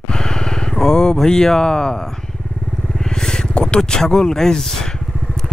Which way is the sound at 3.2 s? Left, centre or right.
Centre.